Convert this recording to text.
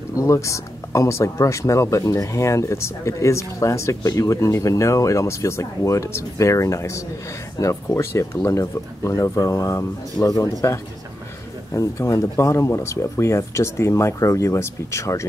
It looks almost like brushed metal, but in your hand, it is plastic, but you wouldn't even know. It almost feels like wood. It's very nice. And then, of course, you have the Lenovo logo in the back. And going on the bottom, what else we have? We have just the micro USB charging.